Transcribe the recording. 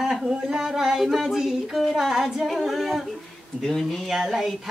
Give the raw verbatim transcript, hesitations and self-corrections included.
होला रायमाझीको राजा दुनियाँलाई।